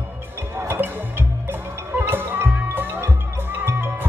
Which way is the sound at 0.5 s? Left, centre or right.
Right.